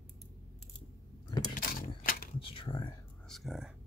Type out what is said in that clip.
Actually, let's try this guy.